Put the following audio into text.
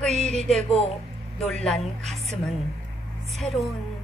그 일이 되고 놀란 가슴은 새로운.